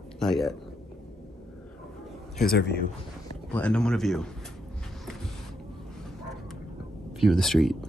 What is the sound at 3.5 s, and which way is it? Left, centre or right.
Speech, centre.